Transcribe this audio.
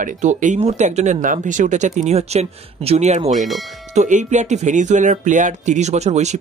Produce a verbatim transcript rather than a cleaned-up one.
তো এই মুহূর্তে একজনের নাম ভেসে উঠেছে, তিনি হচ্ছেন জুনিয়র মোরেনো। তো এই প্লেয়ারটি ভেনিজুয়েলার প্লেয়ার, তিরিশ বছর বয়সী।